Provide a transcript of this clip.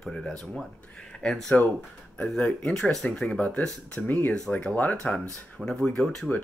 Put it as a 1. And so the interesting thing about this to me is, like, a lot of times whenever we go to a